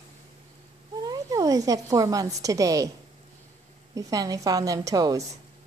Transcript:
What are those at 4 months today? We finally found them toes.